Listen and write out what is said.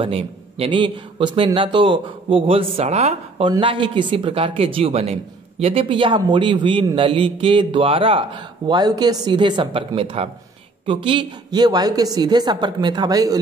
बने, यानी उसमें ना तो वो घोल सड़ा और ना ही किसी प्रकार के जीव बने। यद्यपि यह मुड़ी हुई नली के द्वारा वायु के सीधे संपर्क में था, क्योंकि ये वायु के सीधे संपर्क में था भाई।